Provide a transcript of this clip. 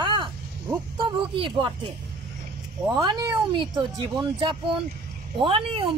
ভুক্তভোগী বটে। অনিয়মিত জীবনযাপন, অনিয়মিত।